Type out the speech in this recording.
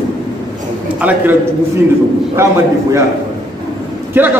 Ala kira jugufin de don, k'a ma defoya la. Kira ka.